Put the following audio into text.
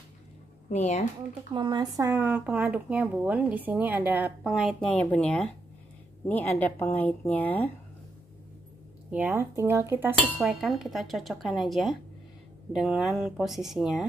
Nih ya, untuk memasang pengaduknya Bun, di sini ada pengaitnya ya Bun ya. Ini ada pengaitnya. Ya, tinggal kita sesuaikan, kita cocokkan aja dengan posisinya.